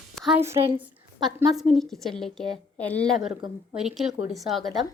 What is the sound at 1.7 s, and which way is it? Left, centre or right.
A woman's voice, centre.